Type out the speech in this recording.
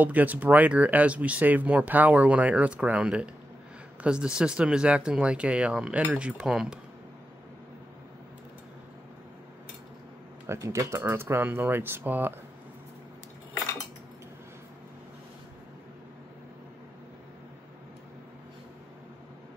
Gets brighter as we save more power when I earth ground it, because the system is acting like a energy pump. I can get the earth ground in the right spot.